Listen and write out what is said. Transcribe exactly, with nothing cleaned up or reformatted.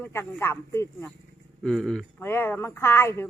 จังดำปิกนะ อืมอืม แล้วมันคายถึง.